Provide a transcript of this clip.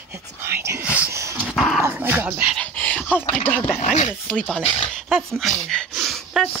It's mine. Off my dog bed. Off my dog bed. I'm going to sleep on it. That's mine. That's